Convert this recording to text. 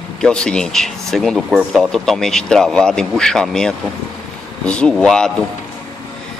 Que é o seguinte, segundo o corpo estava totalmente travado, embuchamento, zoado.